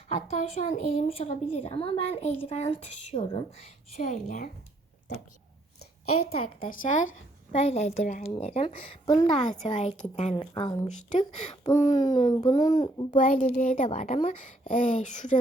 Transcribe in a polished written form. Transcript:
Hatta şu an erimiş olabilir ama ben eldiven taşıyorum. Şöyle. Tabii. Evet arkadaşlar. Böyle eldivenlerim. Bunu da ASV2'den almıştık. Bunun böyleleri de var ama şurası.